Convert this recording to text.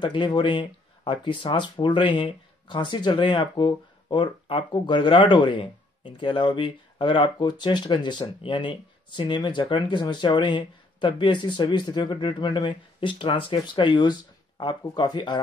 तकलीफ हो रही है, आपकी सांस फूल रही है, खांसी चल रही है आपको और आपको गड़गड़ाहट हो रही है। इनके अलावा भी अगर आपको चेस्ट कंजेशन यानी सीने में जकड़न की समस्या हो रही है, तब भी ऐसी सभी स्थितियों के ट्रीटमेंट में इस ट्रांसकैप्स का यूज आपको काफ़ी आराम।